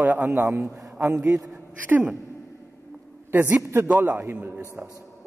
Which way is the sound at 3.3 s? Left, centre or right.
Right.